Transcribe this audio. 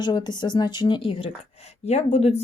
Значення y. Як будуть